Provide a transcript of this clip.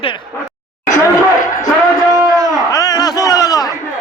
Saroja.